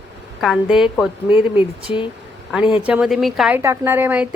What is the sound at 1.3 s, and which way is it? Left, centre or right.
Speech, left.